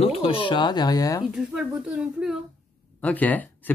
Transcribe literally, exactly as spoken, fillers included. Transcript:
Autre chat derrière. Il touche pas le poteau non plus, hein. Ok. C'est